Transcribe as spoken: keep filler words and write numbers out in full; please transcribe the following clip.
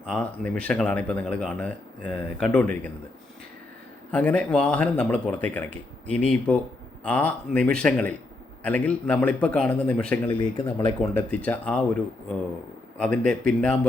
ആ നിമിഷങ്ങളാണ് ഇപ്പോൾ നിങ്ങൾ കാണുക കണ്ടുകൊണ്ടിരിക്കുന്നത്. അങ്ങനെ വാഹനം നമ്മൾ പുറത്തേക്കിറക്കി. ഇനിയിപ്പോൾ ആ നിമിഷങ്ങളിൽ, അല്ലെങ്കിൽ നമ്മളിപ്പോൾ കാണുന്ന നിമിഷങ്ങളിലേക്ക് നമ്മളെ കൊണ്ടെത്തിച്ച ആ ഒരു അതിന്റെ പിന്നാമ്പുറ.